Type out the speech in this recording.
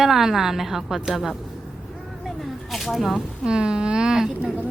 เวลานานไหมคะกว่าจะแบบ ไม่นานออกไว เนาะ อาทิตย์หนึ่งก็